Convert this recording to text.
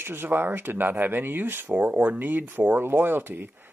Of ours did not have any use for or need for loyalty.